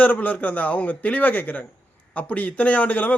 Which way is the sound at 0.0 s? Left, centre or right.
Left.